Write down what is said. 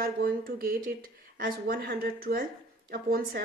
Are going to get it as 112 upon 7.